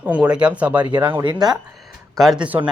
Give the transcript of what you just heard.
அவங்க உழைக்காமல் சம்பாதிக்கிறாங்க அப்படின்னு தான் கருத்து சொன்னேன்.